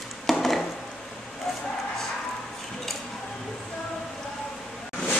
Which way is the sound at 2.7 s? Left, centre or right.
Centre.